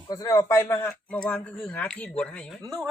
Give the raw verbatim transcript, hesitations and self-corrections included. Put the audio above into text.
ก็แสดงว่าไปมาฮะเมื่อวานก็คือหาที่บวชให้ใช่ไหม นู่